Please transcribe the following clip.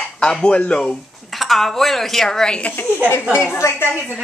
Abuelo. Abuelo, yeah, right. Yeah. If he's like that, he's an